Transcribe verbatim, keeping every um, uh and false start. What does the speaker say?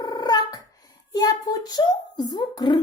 Рак. Я почув звук Р.